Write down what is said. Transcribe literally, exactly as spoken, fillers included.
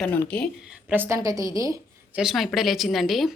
ఆఫ్టర్నూన్కి. ప్రస్తుతానికైతే ఇది చరిష్మా ఇప్పుడే లేచిందండి.